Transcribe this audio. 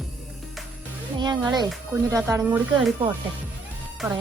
ഞങ്ങളെ കുഞ്ഞിരാത്താടും കൂടി കേറി പോട്ടെ. കൊറേ.